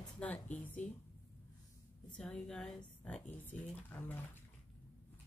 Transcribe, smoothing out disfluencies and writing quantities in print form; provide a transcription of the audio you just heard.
It's not easy to tell you guys. It's not easy. I'm a